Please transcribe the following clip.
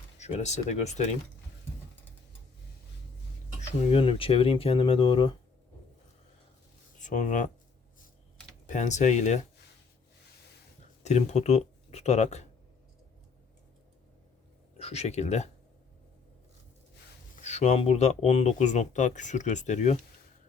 Şöyle size de göstereyim. Şunun yönünü çevireyim kendime doğru. Sonra pense ile tripodu tutarak şu şekilde. Şu an burada 19 nokta küsür gösteriyor.